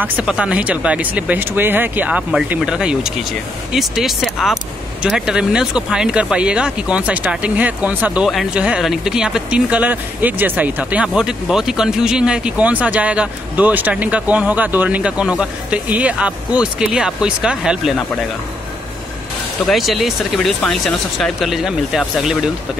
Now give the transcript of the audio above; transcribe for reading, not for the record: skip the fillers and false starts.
आँख से पता नहीं चल पाएगा, इसलिए बेस्ट वे है कि आप मल्टीमीटर का यूज कीजिए। इस टेस्ट से आप जो है टर्मिनल्स को फाइंड कर पाइएगा कि कौन सा स्टार्टिंग है, कौन सा दो एंड जो है रनिंग। देखिए यहाँ पे तीन कलर एक जैसा ही था, तो यहाँ बहुत ही कंफ्यूजिंग है कि कौन सा जाएगा, दो स्टार्टिंग का कौन होगा, दो रनिंग का कौन होगा। तो ये आपको इसके लिए आपको इसका हेल्प लेना पड़ेगा। तो गाइस चलिए इस तरह के वीडियोस पाने के चैनल सब्सक्राइब कर लीजिएगा। मिलते हैं आपसे अगले वीडियो में।